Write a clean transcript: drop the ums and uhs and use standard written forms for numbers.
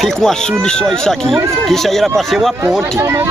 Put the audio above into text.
Fica um açude só isso aqui, que isso aí era para ser uma ponte.